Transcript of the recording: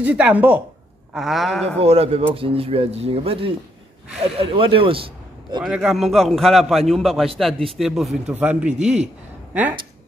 Chitambo. Ah. Ora pepa kuchinjishwa chinga, but what else? Oneka monga kunkhala pa nyumba kwachita disturb vinthu vambiri, eh?